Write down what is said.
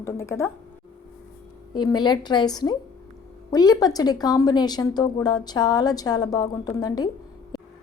ఉంటుంది కదా. ఈ మిల్లెట్ రైస్ని ఉల్లి పచ్చడి కాంబినేషన్తో కూడా చాలా చాలా బాగుంటుందండి.